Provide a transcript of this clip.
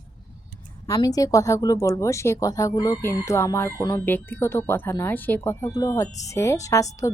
আমি যে কথাগুলো বলবো সে কথাগুলো কিন্তু আমার কোনো ব্যক্তিগত কথা নয়, সে কথাগুলো হচ্ছে স্বাস্থ্য।